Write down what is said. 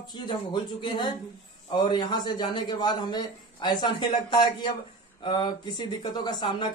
चीज हम भूल चुके हैं और यहाँ से जाने के बाद हमें ऐसा नहीं लगता है कि अब किसी दिक्कतों का सामना।